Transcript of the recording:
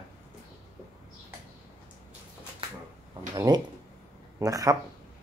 ประมาณนี้ นะครับ